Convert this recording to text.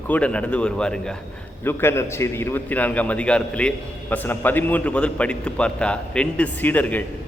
கூட நடந்து வருவாருங்க. லூக்கா நற்செய்தி 24ஆம் அதிகாரத்திலே வசனம் 13 முதல் படித்து பார்த்தா 2 சீடர்கள்.